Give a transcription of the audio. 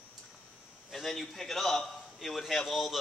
And then you pick it up, it would have all